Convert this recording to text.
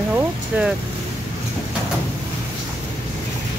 Hope that.